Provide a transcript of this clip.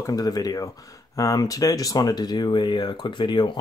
Welcome to the video. Today I just wanted to do a quick video